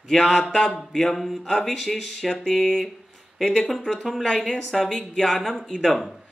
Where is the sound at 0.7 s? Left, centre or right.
Centre.